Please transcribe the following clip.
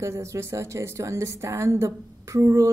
As researchers to understand the plural.